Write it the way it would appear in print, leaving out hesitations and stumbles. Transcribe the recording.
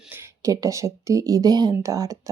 ಕೆಟ್ಟ ಶಕ್ತಿ ಇದೆ ಅಂತ ಅರ್ಥ.